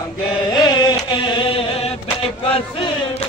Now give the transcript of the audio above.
गए बेकस।